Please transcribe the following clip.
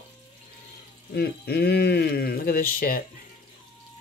Look at this shit.